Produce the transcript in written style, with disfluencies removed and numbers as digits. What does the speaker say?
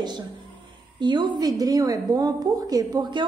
E o vidrinho é bom por quê? Porque